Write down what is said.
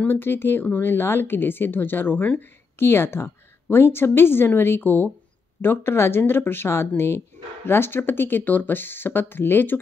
प्रधानमंत्री थे, उन्होंने लाल किले से ध्वजारोहण किया था। वहीं 26 जनवरी को डॉक्टर राजेंद्र प्रसाद ने राष्ट्रपति के तौर पर शपथ ले चुके।